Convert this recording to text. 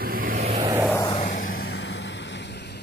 (no speech)